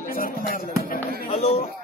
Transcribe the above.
Hello.